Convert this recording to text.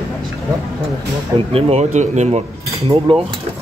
Und nehmen wir heute Knoblauch.